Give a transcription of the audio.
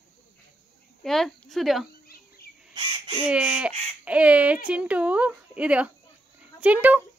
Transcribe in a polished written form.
यार सुद्यो ए ए चिंटू, ये देखो चिंटू।